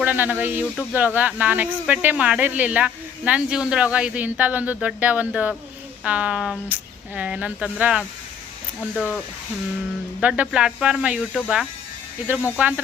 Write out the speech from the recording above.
ಕೂಡ ನನಗೆ ಈ ಯೂಟ್ಯೂಬ್ದೊಳಗೆ ನಾನು ಎಕ್ಸ್ಪೆಕ್ಟೇ ಮಾಡಿರಲಿಲ್ಲ. ನನ್ನ ಜೀವನದೊಳಗೆ ಇದು ಇಂಥದ್ದೊಂದು ದೊಡ್ಡ ಒಂದು ಏನಂತಂದ್ರೆ ಒಂದು ದೊಡ್ಡ ಪ್ಲಾಟ್ಫಾರ್ಮ ಯೂಟ್ಯೂಬ. ಇದ್ರ ಮುಖಾಂತರ.